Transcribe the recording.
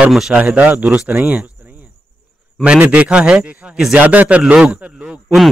मुशाहिदा दुरुस्त नहीं है। मैंने देखा है कि ज़्यादातर लोग उन।